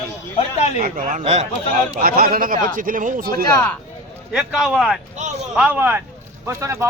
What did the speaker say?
48. આ ઠાઠા નાકા 25 થી હું શું 50, 51, 52, 252.